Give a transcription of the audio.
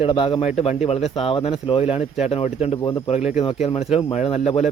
ഭാഗമായിട്ട് വണ്ടി വളരെ സാവധാനം സ്ലോയിലാണ് ചേട്ടൻ ഓടിച്ചുകൊണ്ട് പോകുന്നത്. പുറകിലേക്ക് നോക്കിയാൽ മനസ്സിലാവും മഴ നല്ലപോലെ.